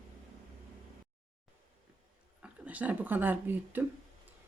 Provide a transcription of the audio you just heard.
Arkadaşlar bu kadar büyüttüm.